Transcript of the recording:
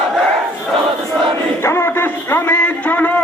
Jamaat Islami.